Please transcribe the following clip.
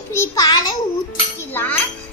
இப்படி பாலை ஊற்றிக்கலாம்.